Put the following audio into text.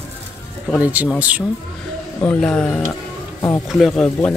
Pour les dimensions, on l'a en couleur bois.